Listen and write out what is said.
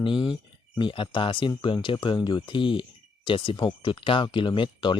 นี้มีอัตราสิ้นเปลืองเชื้อเพลิงอยู่ที่ 76.9 กิโลเมตรต่อ